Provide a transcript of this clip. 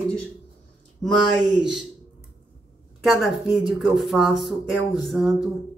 Mas cada vídeo que eu faço é usando